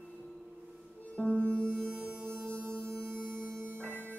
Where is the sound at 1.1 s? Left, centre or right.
Centre.